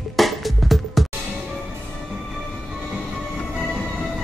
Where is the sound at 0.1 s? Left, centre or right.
Centre.